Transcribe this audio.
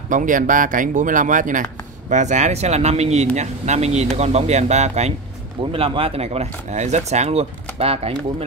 Bóng đèn 3 cánh 45W như này. Và giá thì sẽ là 50.000 nhá, 50.000 cho con bóng đèn 3 cánh 45W như này các bạn này. Đấy, rất sáng luôn. 3 cánh 45.